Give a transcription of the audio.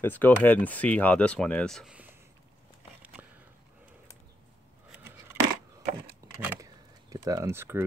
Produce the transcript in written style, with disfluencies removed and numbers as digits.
Let's go ahead and see how this one is. Okay, get that unscrewed.